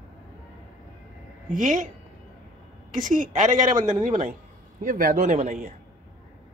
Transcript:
ये किसी ऐरे गहरे बंदे ने नहीं बनाई, ये वैद्यों ने बनाई है।